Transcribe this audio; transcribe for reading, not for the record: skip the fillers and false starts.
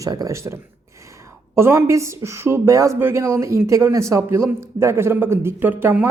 Arkadaşlarım. O zaman biz şu beyaz bölgenin alanı integralini hesaplayalım. Bir de arkadaşlarım bakın dikdörtgen var.